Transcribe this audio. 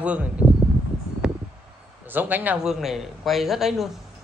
Vương này, giống cánh Na Vương này quay rất ấy luôn.